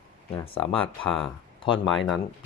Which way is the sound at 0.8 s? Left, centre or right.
Centre.